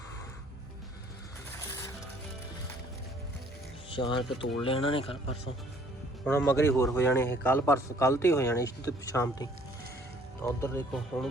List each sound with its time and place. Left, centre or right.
1.5 s music: centre
3.8 s speech: centre
6.2 s a man's voice: centre